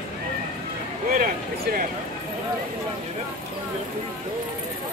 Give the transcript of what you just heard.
Buyurun, pişirin.